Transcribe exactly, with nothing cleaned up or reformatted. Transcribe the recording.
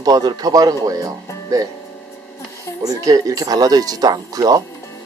파우더를 펴바른 거예요. 네. 원래 이렇게 이렇게 발라져 있지도 않고요.